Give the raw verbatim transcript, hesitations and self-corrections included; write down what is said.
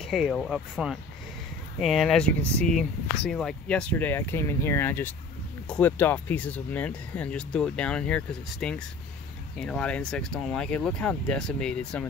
Kale up front. And as you can see, see like yesterday I came in here and I just clipped off pieces of mint and just threw it down in here because it stinks and a lot of insects don't like it. Look how decimated some of